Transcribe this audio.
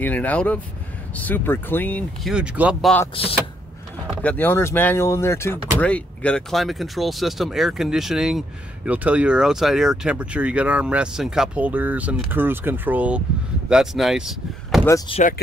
In and out of. Super clean, huge glove box. Got the owner's manual in there too. Great. You got a climate control system, air conditioning. It'll tell you your outside air temperature. You got armrests and cup holders and cruise control. That's nice. Let's check.